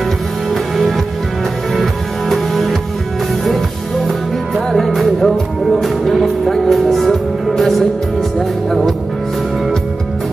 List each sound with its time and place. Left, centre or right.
1.8 s music: centre
4.7 s music: centre